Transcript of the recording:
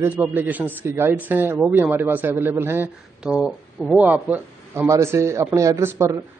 Publications की guides हैं वो भी हमारे पास अवेलेबल हैं, तो वो आप हमारे से अपने एड्रेस पर।